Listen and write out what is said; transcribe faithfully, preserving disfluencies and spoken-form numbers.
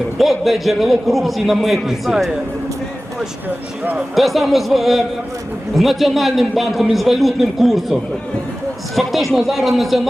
От де джерело корупції на митниці. Те саме з, е, з Національним банком і з валютним курсом. Фактично зараз Національний